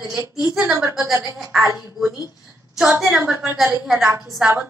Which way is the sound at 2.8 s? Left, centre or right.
Right.